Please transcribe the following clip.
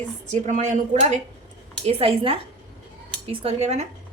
જે પ્રમાણે અનુકૂળ આવે એ સાઇઝના પીસ કરી લેવાના.